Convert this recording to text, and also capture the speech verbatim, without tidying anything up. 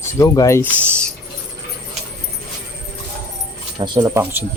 Let's go, guys. Kaso wala pa akong.